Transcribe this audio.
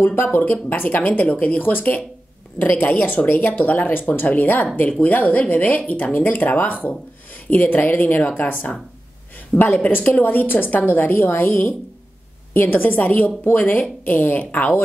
Culpa porque básicamente lo que dijo es que recaía sobre ella toda la responsabilidad del cuidado del bebé y también del trabajo y de traer dinero a casa. Vale, pero es que lo ha dicho estando Darío ahí y entonces Darío puede ahora.